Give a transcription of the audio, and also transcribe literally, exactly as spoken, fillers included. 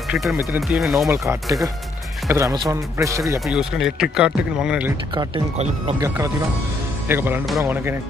Return මෙතන තියෙන normal කාට් එක. එතකොට Amazon Fresh එකේ අපි යූස් කරන ඉලෙක්ට්‍රික් කාට් එක. මම ඉලෙක්ට්‍රික් කාට් එකෙන් කලින් ව්ලොග් එකක් කරලා තියෙනවා. ඒක බලන්න පුළුවන් ඕන කෙනෙක්.